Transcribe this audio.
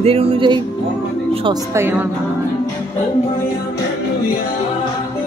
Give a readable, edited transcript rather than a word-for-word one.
এদের অনুযায়ী সস্তাই আমার মনে হয়।